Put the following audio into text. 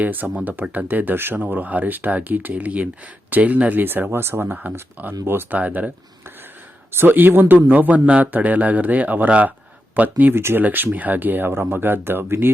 ಸಂಬಂಧಪಟ್ಟಂತೆ ದರ್ಶನ್ ಅವರು ಅರೆಸ್ಟ್ ಆಗಿ ಜೈಲಿನಲ್ಲಿ ಸೆರೆವಾಸವನ್ನು ಅನುಭವಿಸ್ತಾ ಇದ್ದಾರೆ. ಸೊ ಈ ಒಂದು ನೋವನ್ನ ತಡೆಯಲಾಗದೆ ಅವರ ಪತ್ನಿ ವಿಜಯಲಕ್ಷ್ಮಿ ಹಾಗೆ ಅವರ ಮಗ ವಿನೀಶ್.